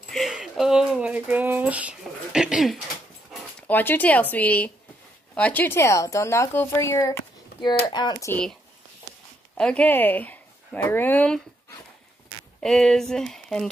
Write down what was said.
Oh my gosh. Watch your tail, sweetie. Watch your tail. Don't knock over your auntie. Okay, my room is in